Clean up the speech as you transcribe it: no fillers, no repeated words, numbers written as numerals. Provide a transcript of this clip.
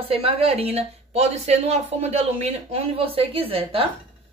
Passei margarina, pode ser numa forma de alumínio, onde você quiser, tá?